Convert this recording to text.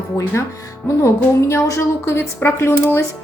Довольно много у меня уже луковиц проклюнулось.